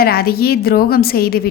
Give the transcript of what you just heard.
அதையே துரோகம் செய்து.